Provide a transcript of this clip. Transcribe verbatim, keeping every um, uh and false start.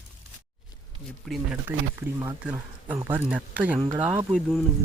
எப்படி இந்த இடத்த எப்படி மாற்றுறோம். அங்கே பாரு, நெத்த எங்கடா போய் தூணுது.